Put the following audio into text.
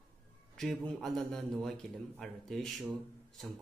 Trepung alala Noa kilim arü tüsho.